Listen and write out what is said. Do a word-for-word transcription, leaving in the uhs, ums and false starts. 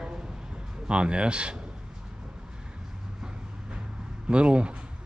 On this little.